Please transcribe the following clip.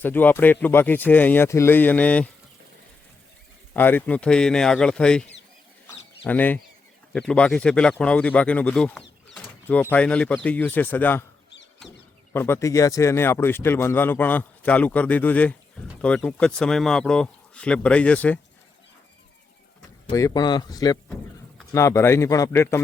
હજુ આપણે એટલું બાકી છે, અહીંયાથી લઈ અને આ રીતનું થઈ અને આગળ થઈ અને એટલું બાકી છે પેલા ખૂણા સુધી. બાકીનું બધું જો ફાઇનલી પતી ગયું છે, સજા પણ પતી ગયા છે અને આપણું સ્ટીલ બાંધવાનું પણ ચાલુ કરી દીધું છે. તો હવે ટૂંક જ સમયમાં આપણો સ્લેબ ભરાઈ જશે. તો એ પણ સ્લેબના ભરાઈની પણ અપડેટ તમને.